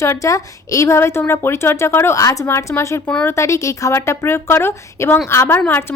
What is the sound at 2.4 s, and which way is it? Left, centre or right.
Speech, left.